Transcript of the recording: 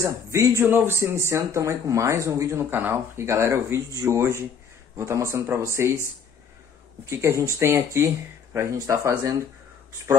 Vídeo novo se iniciando, tamo aí com mais um vídeo no canal. E galera, o vídeo de hoje vou estar mostrando pra vocês o que que a gente tem aqui pra gente estar fazendo os